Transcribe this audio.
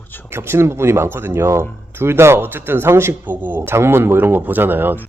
겹치는 부분이 많거든요. 둘 다 어쨌든 상식 보고 작문 뭐 이런 거 보잖아요.